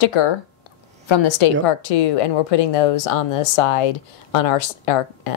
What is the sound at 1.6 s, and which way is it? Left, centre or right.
Speech, left.